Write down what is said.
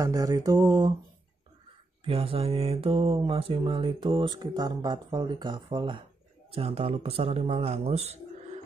Standar itu biasanya itu maksimal itu sekitar 4 volt, 3 volt lah. Jangan terlalu besar nanti malah hangus.